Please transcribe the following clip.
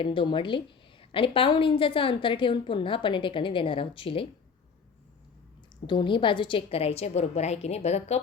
दुमडली आणि 0.75 इंचाचं अंतर ठेवून पुन्हा आपण या ठिकाणी देणार आहोत शिलाई. दोन्ही बाजू चेक करायचे बरोबर आहे की नाही. बघा, कप.